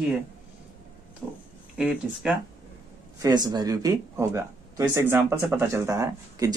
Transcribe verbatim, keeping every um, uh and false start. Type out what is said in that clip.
है, तो एट इसका फेस वैल्यू भी होगा। तो इस एग्जाम्पल से पता चलता है कि।